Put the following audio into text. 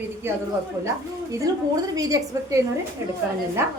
വീതിക്ക് യാതൊരു കുഴപ്പമില്ല. ഇതിൽ കൂടുതൽ വീതി എക്സ്പെക്ട് ചെയ്യുന്നവർ എടുക്കണമെന്നില്ല.